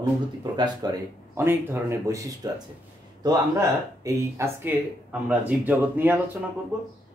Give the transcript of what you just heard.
অনুভূতি প্রকাশ করে, অনেক ধরনের বৈশিষ্ট্য আছে। তো আমরা এই আজকে আমরা জীবজগৎ নিয়ে আলোচনা করব।